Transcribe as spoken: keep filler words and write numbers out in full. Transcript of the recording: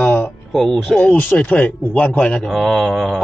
货物货物税退五万块那个。哦。